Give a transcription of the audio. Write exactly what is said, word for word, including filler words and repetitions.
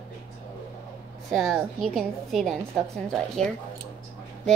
So you can see the instructions right here.